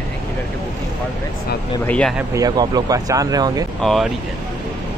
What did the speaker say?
Killer के booking hall में। साथ में भैया हैं, भैया को आप लोग पहचान रहे होंगे। और।